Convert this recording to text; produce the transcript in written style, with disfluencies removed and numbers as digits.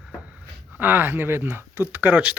А, не видно. Тут, коротше,